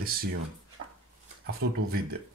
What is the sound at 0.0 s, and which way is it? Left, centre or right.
Speech, right.